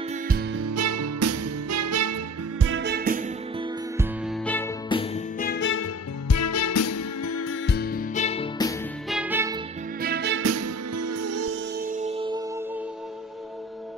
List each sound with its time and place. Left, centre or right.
0.6 s music: right
2.6 s music: right
4.5 s music: centre
5.4 s music: left; by 8.7 s centre
9.1 s music: centre
10.0 s music: right
10.5 s music: right
11.8 s music: right